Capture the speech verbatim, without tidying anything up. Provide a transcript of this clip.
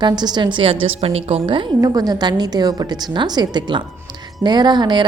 Consistency adjust பண்ணிக்கோங்க. இன்னும் கொஞ்சம் தண்ணி தேவைப்பட்டுச்சுன்னா சேர்த்துக்கலாம். நேராக நேராக.